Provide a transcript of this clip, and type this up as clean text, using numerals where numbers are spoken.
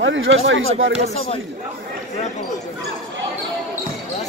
Why did he dress like he's about to go to sleep?